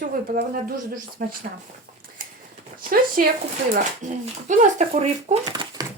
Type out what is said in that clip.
Випила, вона дуже-дуже смачна. Що ще я купила? Купила ось таку рибку.